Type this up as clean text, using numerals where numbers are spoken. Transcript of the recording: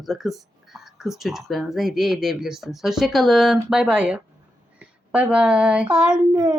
Kız çocuklarınıza hediye edebilirsiniz. Hoşça kalın. Bay bay. Bay bay. Anne.